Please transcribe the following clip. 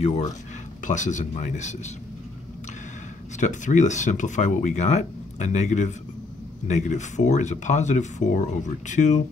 Your pluses and minuses. Step 3, let's simplify what we got. A negative negative 4 is a positive 4 over 2.